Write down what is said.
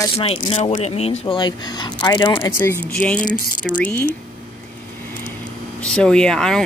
Guys might know what it means, but like I don't. It says James 3. So yeah, I don't.